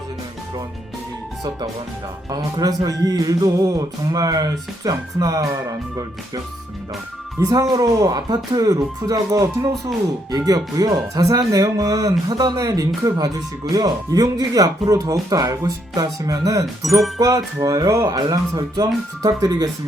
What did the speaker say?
그런 일이 있었다고 합니다. 그래서 이 일도 정말 쉽지 않구나라는 걸 느꼈습니다. 이상으로 아파트 로프 작업 신호수 얘기였고요. 자세한 내용은 하단에 링크 봐주시고요. 일용직이 앞으로 더욱더 알고 싶다 하시면은 구독과 좋아요, 알람 설정 부탁드리겠습니다.